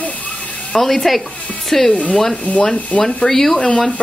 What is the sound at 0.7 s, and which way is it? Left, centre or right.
Speech, centre.